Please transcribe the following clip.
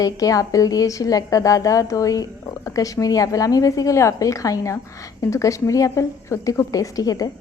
একে আপেল দিয়েছিল একটা দাদা, তো ওই কাশ্মীরি আপেল, আমি বেসিক্যালি আপেল খাই না, কিন্তু কাশ্মীরি আপেল সত্যি খুব টেস্টি খেতে।